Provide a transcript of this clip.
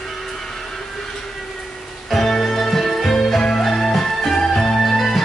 (no speech)